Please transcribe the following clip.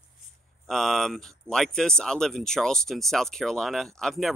Like this. I live in Charleston, South Carolina. I've never